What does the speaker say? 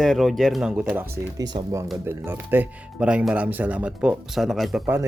Roger ng Gutalac City, Zamboanga del Norte. Maraming maraming salamat po. Sana kahit papaano.